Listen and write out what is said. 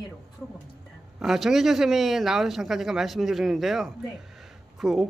로 푸른 겁니다. 아, 정혜정 선생님이 나와서 잠깐 제가 말씀드리는데요. 네. 그